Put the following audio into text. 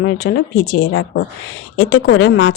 জন্য ভিজিয়ে রাখবো। এতে করে মাছ।